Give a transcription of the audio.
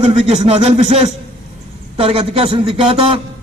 Συνάδελφοι και συναδέλφισσες, τα εργατικά συνδικάτα.